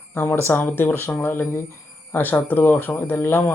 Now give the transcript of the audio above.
നമ്മുടെ സാമ്പത്തിക പ്രശ്നങ്ങൾ അല്ലെങ്കിൽ ആ ശത്രുദോഷം ഇതെല്ലാം.